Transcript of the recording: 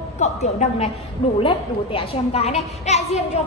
Cậu tiểu đồng này, đủ lết đủ tẻ cho em gái này, đại diện cho.